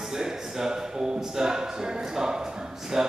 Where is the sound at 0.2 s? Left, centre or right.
Centre.